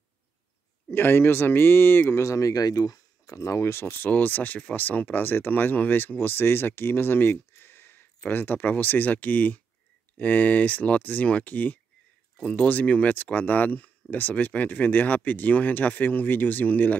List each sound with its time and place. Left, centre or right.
0.9 s speech: left
2.1 s speech: left
3.4 s speech: left
3.9 s speech: left
12.4 s speech: left